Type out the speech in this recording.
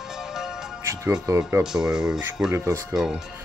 Четвертого, пятого я его в школе таскал.